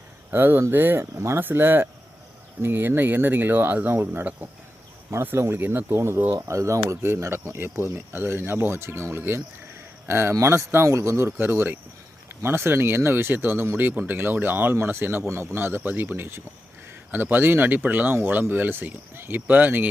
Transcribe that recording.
அதாவது வந்து மனசில் நீங்கள் என்ன எண்ணுறீங்களோ அதுதான் உங்களுக்கு நடக்கும். மனசில் உங்களுக்கு என்ன தோணுதோ அதுதான் உங்களுக்கு நடக்கும் எப்போதுமே. அதை ஞாபகம் வச்சுக்கோங்க. உங்களுக்கு மனசு தான் உங்களுக்கு வந்து ஒரு கருவறை. மனசில் நீங்கள் என்ன விஷயத்தை வந்து முடிவு பண்ணுறீங்களோ உங்களுடைய ஆள் மனசு என்ன பண்ணும் அப்படின்னா அதை பதிவு பண்ணி வச்சுக்கும். அந்த பதிவின் அடிப்படையில் தான் உங்கள் உடம்பு வேலை செய்யும். இப்போ நீங்கள்